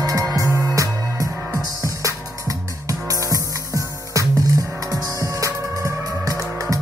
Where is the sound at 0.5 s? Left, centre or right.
Left.